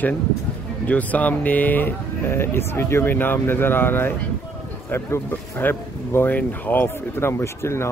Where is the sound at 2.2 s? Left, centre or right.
Left.